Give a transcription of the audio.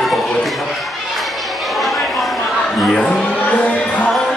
ตบหัวจริงครับ ยังเดินทาง